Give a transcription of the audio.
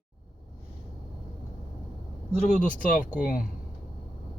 Зробив доставку.